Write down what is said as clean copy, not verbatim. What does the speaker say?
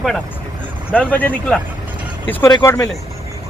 पड़ा, 10 बजे निकला, इसको रिकॉर्ड में ले।